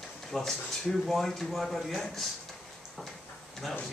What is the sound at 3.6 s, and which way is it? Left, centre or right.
Speech, centre.